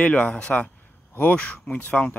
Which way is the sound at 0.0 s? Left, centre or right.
Centre.